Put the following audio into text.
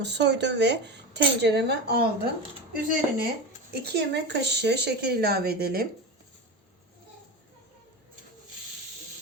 Soydum ve tencereme aldım. Üzerine 2 yemek kaşığı şeker ilave edelim.